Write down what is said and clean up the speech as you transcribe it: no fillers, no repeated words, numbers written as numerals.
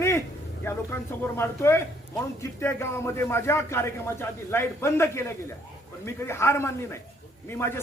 या लोकांसमोर मांडतोय. म्हणून कित्येक गावामध्ये माझ्या कार्यक्रमाच्या आधी लाईट बंद केल्या गेल्या, पण मी कधी हार मानली नाही. मी माझे.